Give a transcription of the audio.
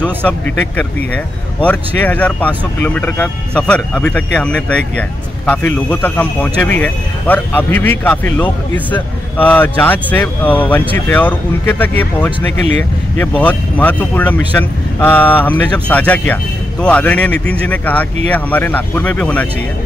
जो सब डिटेक्ट करती है और 6500 किलोमीटर का सफ़र अभी तक के हमने तय किया है। काफ़ी लोगों तक हम पहुँचे भी हैं और अभी भी काफ़ी लोग इस जांच से वंचित है और उनके तक ये पहुंचने के लिए ये बहुत महत्वपूर्ण मिशन हमने जब साझा किया तो आदरणीय नितिन जी ने कहा कि ये हमारे नागपुर में भी होना चाहिए।